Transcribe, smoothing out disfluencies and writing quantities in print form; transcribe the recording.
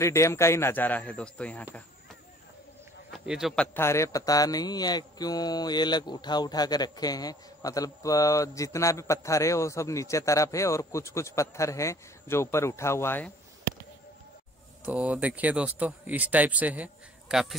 Dam का ही नज़ारा है दोस्तों यहाँ का। ये जो पत्थर है पता नहीं है क्यों ये लोग उठा उठा के रखे हैं, मतलब जितना भी पत्थर है वो सब नीचे तरफ है और कुछ कुछ पत्थर है जो ऊपर उठा हुआ है। तो देखिए दोस्तों इस टाइप से है, काफी।